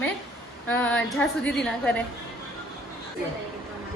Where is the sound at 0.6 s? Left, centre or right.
Centre.